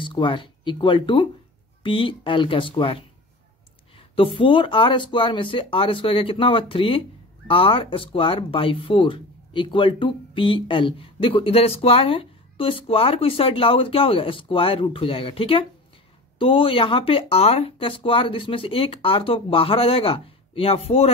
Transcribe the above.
Square equal to PL का square. तो 4r square में से are square का कितना हुआ, 3r square by 4 equal to PL। देखो इधर स्क्वायर है तो स्क्वायर को इस साइड लाओगे तो क्या होगा, स्क्वायर रूट हो जाएगा, ठीक है। तो यहाँ पे आर का स्क्वायर जिसमें से एक आर तो बाहर आ जाएगा, यहाँ 4।